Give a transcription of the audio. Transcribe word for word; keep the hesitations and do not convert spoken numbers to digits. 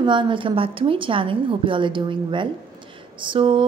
Everyone, welcome back to my channel. Hope you all are doing well. So